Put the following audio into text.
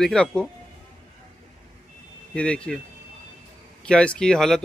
देख रहे हैं आपको, ये देखिए क्या इसकी हालत।